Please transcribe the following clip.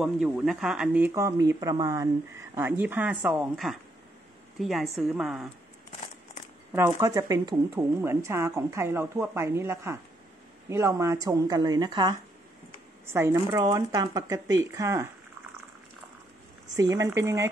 มอยู่นะคะ อันนี้ก็มีประมาณ25 ซองค่ะ ที่ยายซื้อมา เราก็จะเป็นถุงๆเหมือนชาของไทยเราทั่วไปนี่แหละค่ะ นี่เรามาชงกันเลยนะคะ ใส่น้ำร้อนตามปกติค่ะ สีมันเป็นยังไง